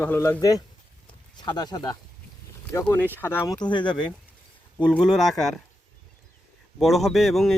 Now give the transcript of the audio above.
ভালো লাগছে, সাদা সাদা। যখন এই সাদা মতো হয়ে যাবে কুলগুলোর আকার বড় হবে এবং।